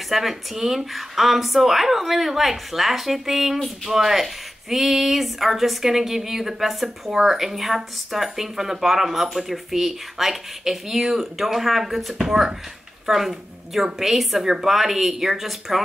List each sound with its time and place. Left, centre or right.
0.1 s speech: centre